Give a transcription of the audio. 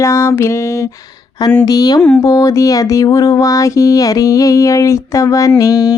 அந்தியம் போதி அதி உருவாகி அரியை அழித்தவனே.